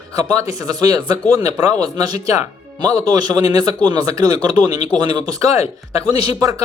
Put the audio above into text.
Хапатися за своє законне право на життя. Мало того, що вони незаконно закрили кордони і нікого не випускають, так вони ще й паркан.